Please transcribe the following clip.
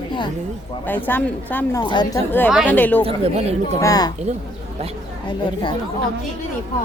ค่ะ ไปซ้ำซ้ำน้องเอิญซ้ำเอื้อยบ่ทันได้ลูก ซ้ำเอื้อยบ่ได้ลูกกัน ค่ะ ไปเร็วไป ไปรถค่ะ ออกคลิปด้วยนี่พ่อ